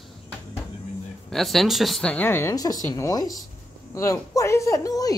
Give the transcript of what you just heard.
That's interesting, yeah, interesting noise. I was like, what is that noise?